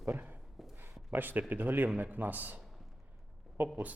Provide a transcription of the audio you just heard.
Бачите, підголівник у нас опустився.